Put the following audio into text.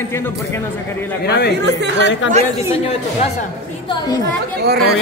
Entiendo por qué no sacaría la Mira, ve, puedes cambiar el diseño de tu casa. Sí, todavía no da tiempo.